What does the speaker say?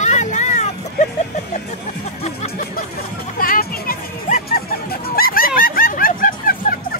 Alat! Sa akin kasi.